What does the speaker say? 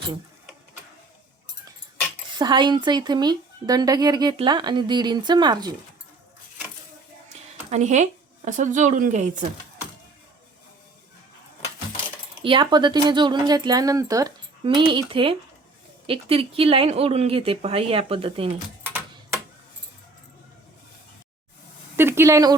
6 inch इथे मी दंडघेर घेतला आणि 1.5 इंच मार्जिन आणि हे असं जोडून घ्यायचं. या पद्धतीने जोडून घेतल्यानंतर मी इथे एक तिरकी लाईन ओढून घेते. पहा, या पद्धतीने तिरकी लाईन.